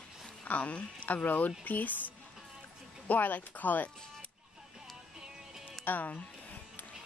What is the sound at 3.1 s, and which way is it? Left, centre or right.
Speech, left.